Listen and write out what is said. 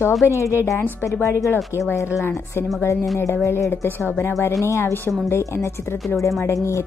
ശോഭനയുടെ dance പരിപാടികളൊക്കെ വൈറലാണ്. സിനിമകളിൽ നിന്ന് ഇടവേളയെടുത്ത ശോഭന വരനെ ആവശ്യമുണ്ട് എന്ന ചിത്രത്തിലൂടെ മടങ്ങിയെത്തി.